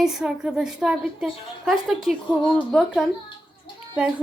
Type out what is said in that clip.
Neyse arkadaşlar, bitti. Kaç dakika oldu bakın. Ben